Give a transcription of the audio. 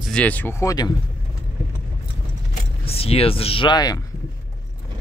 Здесь уходим, съезжаем.